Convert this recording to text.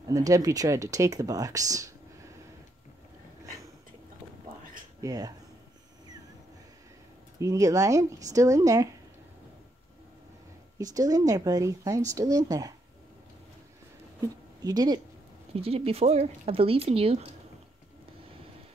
And then Tempe tried to take the box. Take the whole box. Yeah. You gonna get Lion? He's still in there. He's still in there, buddy. Lion's still in there. You did it. You did it before. I believe in you.